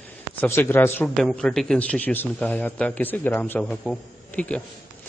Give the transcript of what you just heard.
सबसे grass root democratic institution कहा जाता है किसे? ग्राम सभा को, ठीक है।